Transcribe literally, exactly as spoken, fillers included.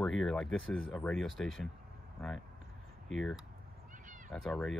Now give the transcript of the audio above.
We're here, like this is a radio station, right here. That's our radio.